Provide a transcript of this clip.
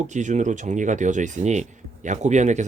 기준으로 정리가 되어져 있으니 야코비안을